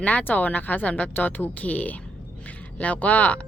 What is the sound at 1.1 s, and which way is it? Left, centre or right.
Speech, left.